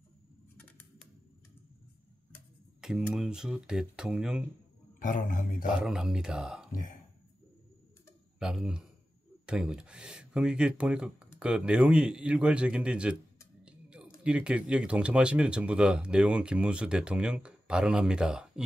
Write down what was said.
김문수 대통령 발언합니다. 발언합니다. 네. 라는 등이군요. 그럼 이게 보니까 그 내용이 일괄적인데 이제 이렇게 여기 동참하시면 전부 다 내용은 김문수 대통령 발언합니다.